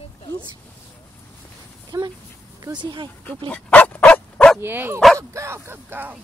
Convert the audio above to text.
Come on, go say hi. Go play. Yay. Good girl, good girl.